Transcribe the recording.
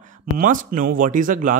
must know what is a glass.